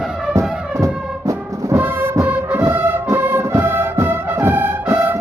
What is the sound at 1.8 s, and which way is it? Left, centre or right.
Music, right.